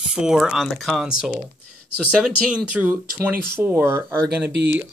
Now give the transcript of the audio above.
4 on the console. So 17 through 24 are going to be